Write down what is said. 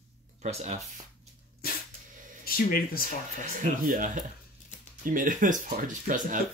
Press F. You made it this far, press F. Yeah. If you made it this far, just press F.